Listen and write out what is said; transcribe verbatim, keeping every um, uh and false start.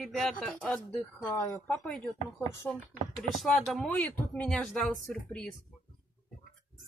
Ребята, отдыхаю. Папа идет, ну хорошо. Пришла домой, и тут меня ждал сюрприз.